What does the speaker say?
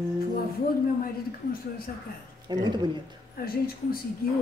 Foi o avô do meu marido que construiu essa casa. É muito bonito. A gente conseguiu.